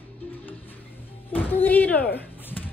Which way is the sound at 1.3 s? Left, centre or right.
Centre.